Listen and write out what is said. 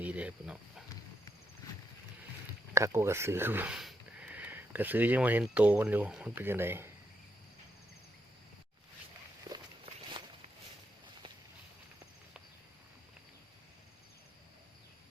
ดีเลยพี่น้อง คักกว่ากระสือ กระสือยังมาเห็นโตมันอยู่ มันเป็นยังไง